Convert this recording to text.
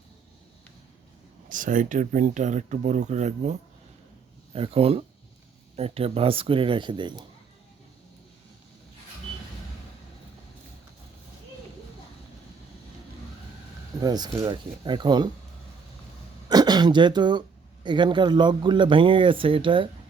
সাইডের পিনটা আর একটু বড় করে রাখবো। এখন একটা ভাঁজ করে রেখে দেই। ভাঁজ করে রাখি। এখন যেহেতু এখানকার লকগুলো ভেঙে গেছে, এটা।